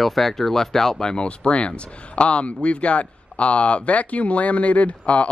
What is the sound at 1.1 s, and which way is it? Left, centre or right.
Speech, left.